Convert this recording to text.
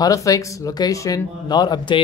How to fix location not updated.